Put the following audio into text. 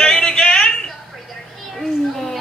Say it again.